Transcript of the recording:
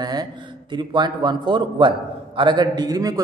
है 3.141। और अगर डिग्री में कोई